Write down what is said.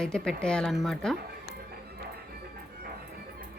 అయితే పెట్టేయాలన్నమాట.